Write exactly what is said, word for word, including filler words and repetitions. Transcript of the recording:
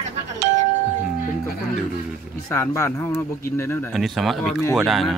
ผมกับคน ดูดูดูดู อีสานบ้านเฮาเนาะบ่กินได้แนวใด อันนี้สามารถเอาไปคั่วได้นะ